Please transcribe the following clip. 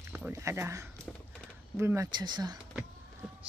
우리 아라 물 맞춰서.